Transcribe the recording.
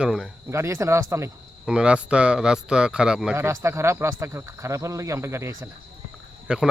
কারণে? গাড়ি এসে না, রাস্তা নেই। মানে রাস্তা খারাপ নাকি? রাস্তা খারাপ, রাস্তা খারাপ হলে লাগে আমরা গাড়ি আইসে না। এখন।